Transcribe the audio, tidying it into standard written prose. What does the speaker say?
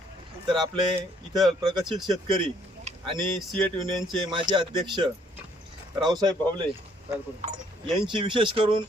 तर आपले इथं प्रगतशील शेतकरी आणि सीएट युनियनचे माजी अध्यक्ष रावसाहेब भावले यांची विशेष करून.